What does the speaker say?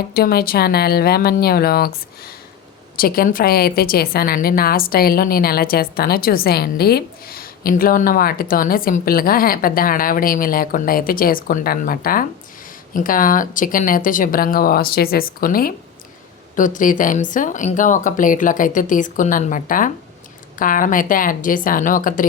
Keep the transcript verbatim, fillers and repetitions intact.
Back to my channel Vemanya vlogs. Chicken fry అయితే చేశానండి. నా స్టైల్లో నేను ఎలా చేస్తానో చూసేయండి. ఇంట్లో ఉన్న వాటితోనే సింపుల్గా, పెద్ద హడావిడి ఏమీ లేకుండా అయితే చేసుకుంటాను అనమాట. ఇంకా చికెన్ అయితే శుభ్రంగా వాష్ చేసేసుకుని two three times ఇంకా ఒక ప్లేట్లోకి అయితే తీసుకున్నాను అనమాట. కారం అయితే యాడ్ చేశాను ఒక త్రీ.